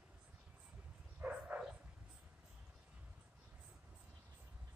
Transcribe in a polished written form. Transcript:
(no speech)